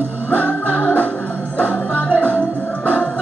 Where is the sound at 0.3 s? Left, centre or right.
Left.